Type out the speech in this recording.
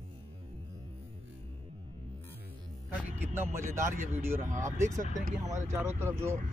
कि कितना मज़ेदार ये वीडियो रहा। आप देख सकते हैं कि हमारे चारों तरफ जो